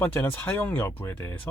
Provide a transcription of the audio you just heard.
번째는 사용 여부에 대해서.